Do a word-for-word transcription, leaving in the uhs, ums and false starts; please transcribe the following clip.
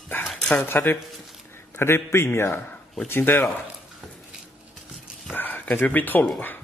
看它这，它这背面，我惊呆了，感觉被套路了。